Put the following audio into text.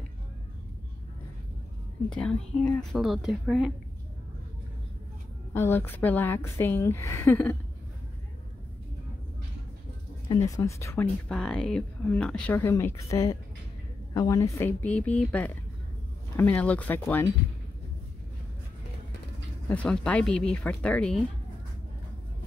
And down here, it's a little different. It looks relaxing. And this one's 25. I'm not sure who makes it. I want to say BB, but I mean, it looks like one. This one's by BB for 30.